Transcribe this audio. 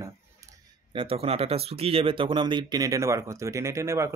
না, তখন আটাটা শুকিয়ে যাবে, তখন আমাদেরকে টেনে টেনে বার করতে হবে। টেনে টেনে বার।